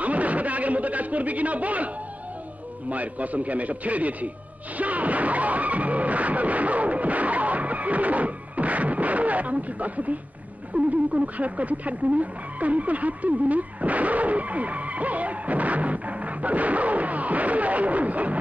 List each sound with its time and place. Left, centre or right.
0.0 s a man's voice: right
2.9 s speech: right
4.7 s vehicle: right
10.7 s speech: right